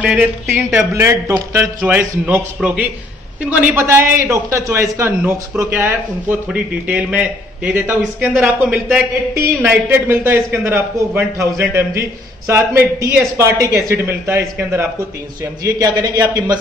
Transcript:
ले रहे 3 tablet doctor choice Nox pro की। जिनको नहीं पता है ये डॉक्टर चॉइस का नॉक्स प्रो क्या है, उनको थोड़ी डिटेल में दे देता हूं। इसके अंदर आपको मिलता है 80 नाइट्रेट मिलता है, इसके अंदर आपको 1000 mg, साथ में D aspartic acid मिलता है, इसके अंदर आपको 300 mg। ये क्या करेंगे, आपकी